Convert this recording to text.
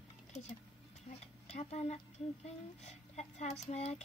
Okay, so like cabinets and things. Let's have some.